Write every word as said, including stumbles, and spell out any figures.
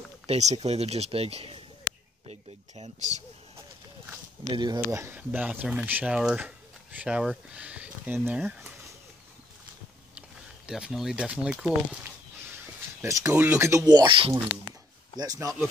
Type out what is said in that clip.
Basically, they're just big, big, big tents. They do have a bathroom and shower, shower in there. Definitely, definitely cool. Let's go look at the washroom. Let's not look.